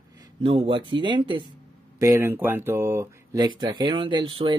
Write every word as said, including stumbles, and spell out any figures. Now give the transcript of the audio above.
No hubo accidentes, pero en cuanto la extrajeron del suelo,